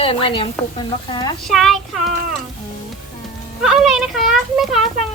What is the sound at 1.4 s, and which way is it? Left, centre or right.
Speech, centre.